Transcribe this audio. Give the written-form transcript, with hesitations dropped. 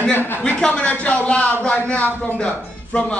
Now, we coming at y'all live right now from